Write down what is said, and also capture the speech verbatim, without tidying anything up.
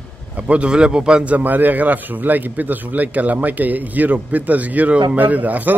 Από ό,τι βλέπω πάνω τζαμαρία γράφει σουβλάκι, πίτα, σουβλάκι, καλαμάκια, γύρω πίτας, γύρω μερίδα. Αυτά.